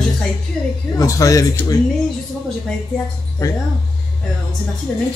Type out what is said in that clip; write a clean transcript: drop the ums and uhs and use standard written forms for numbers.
Je travaille plus avec eux. Tu travailles avec eux, oui. Mais justement, quand j'ai parlé de théâtre tout à l'heure, on faisait partie de la même